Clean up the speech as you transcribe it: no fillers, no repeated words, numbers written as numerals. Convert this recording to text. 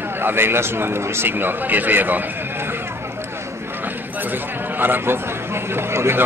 Arregla su signo, que es Virgo. Entonces, ahora volviendo.